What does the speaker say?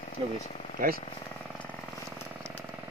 Ya wis, guys.